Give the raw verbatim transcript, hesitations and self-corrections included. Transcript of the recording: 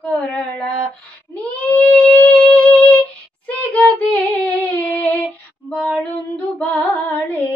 ಕೊರಳ. ನೀ ಸಿಗದೆ ಬಾಳೊಂದು ಬಾಳೆ.